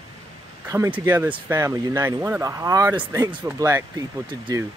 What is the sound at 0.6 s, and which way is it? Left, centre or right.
Speech, centre.